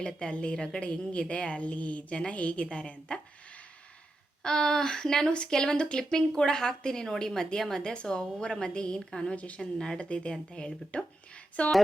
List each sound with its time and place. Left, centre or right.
0.0 s a woman's voice: centre
4.4 s speech: centre
9.3 s a woman's voice: left
9.6 s a woman's voice: centre